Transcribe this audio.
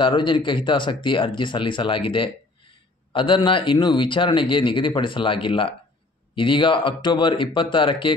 ಸಾರ್ವಜನಿಕ ಹಿತಾಸಕ್ತಿ ಅರ್ಜಿ ಸಲ್ಲಿಸಲಾಗಿದೆ. ಅದನ್ನು ಇನ್ನೂ ವಿಚಾರಣೆಗೆ ನಿಗದಿಪಡಿಸಲಾಗಿಲ್ಲ. ಇದೀಗ ಅಕ್ಟೋಬರ್ 26ಕ್ಕೆ.